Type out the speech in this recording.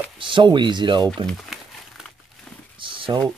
So easy to open. So